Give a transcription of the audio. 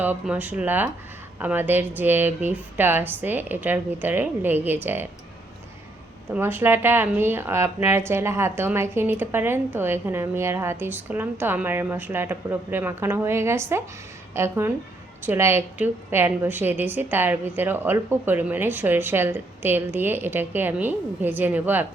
সব মশলা আমাদের যে বিফটা আছে এটার ভিতরে লেগে যায়। তো মশলাটা আমি আপনারা চাইলে হাতেও মাখিয়ে নিতে পারেন। তো এখানে আমি আর হাত ইউজ করলাম। তো আমার মশলাটা পুরোপুরি মাখানো হয়ে গেছে। এখন চুলায় একটু প্যান বসিয়ে দিয়েছি, তার ভিতরে অল্প পরিমাণে সরিষার তেল দিয়ে এটাকে আমি ভেজে নেব।